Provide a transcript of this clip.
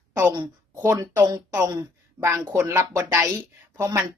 ตรง คนตรงตรง บางคนรับบ่ได้ เพราะมัน